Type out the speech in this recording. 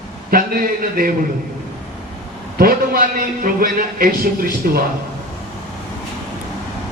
తండ్రి అయిన దేవుడు, తోటమాలి ప్రభు అయిన యేసుక్రీస్తు వారు.